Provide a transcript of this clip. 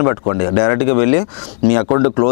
పెట్టుకోండి. డైరెక్ట్గా వెళ్ళి మీ అకౌంట్ క్లోజ్.